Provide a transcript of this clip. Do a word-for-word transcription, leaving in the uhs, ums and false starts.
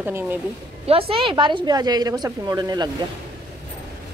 में भी। योसे बारिश भी आ जाएगी, देखो सब मुड़ने लग गया।